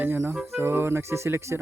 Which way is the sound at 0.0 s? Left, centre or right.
Right.